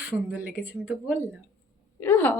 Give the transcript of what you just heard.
সুন্দর লেগেছে, আমি তো বললাম।